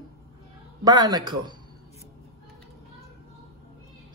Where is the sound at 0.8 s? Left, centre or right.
Centre.